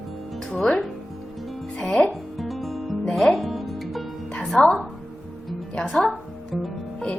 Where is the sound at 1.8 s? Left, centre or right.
Centre.